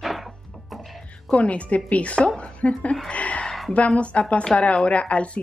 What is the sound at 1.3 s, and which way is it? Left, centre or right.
A woman's voice, left.